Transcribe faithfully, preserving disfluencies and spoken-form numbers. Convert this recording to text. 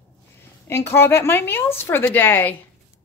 And call that my meals for the day.